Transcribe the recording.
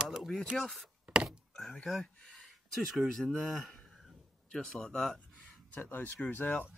That little beauty off. There we go. Two screws in there, just like that. Take those screws out.